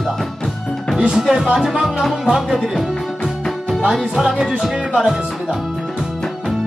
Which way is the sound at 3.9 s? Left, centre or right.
Centre.